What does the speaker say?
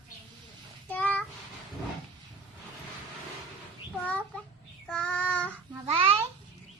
Bye.